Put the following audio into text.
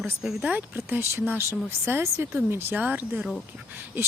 Розповідають про те, що нашому всесвіту мільярди років, і